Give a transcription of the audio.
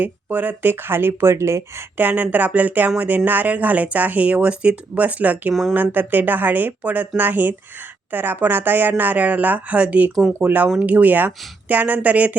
परत ते खाली पडले. त्यानंतर आपल्याला त्यामध्ये नारळ घालायचं आहे. व्यवस्थित बसलं की मग नंतर ते डहाळे पडत नाहीत. तर आपण आता या नारळाला हळदी कुंकू लावून घेऊया. त्यानंतर येथे.